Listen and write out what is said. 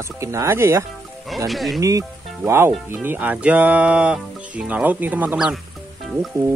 Masukin aja ya. Dan ini, wow, ini aja singa laut nih teman-teman. Wuhu.